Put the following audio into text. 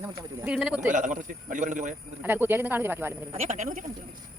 ഇത് ഇങ്ങനെ കൊത്ത്. അല്ല, അത് കൊത്തിയാലും കാണില്ല ബാക്കി വാലുന്നത്. അതേ.